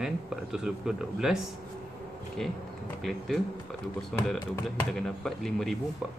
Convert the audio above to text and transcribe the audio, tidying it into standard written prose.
420 darab 12. Okey, kalkulator, 420 darab 12, kita akan dapat 5040.